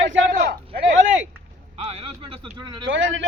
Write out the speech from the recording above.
Announcement వస్తుంది చూడండి. చూడండి.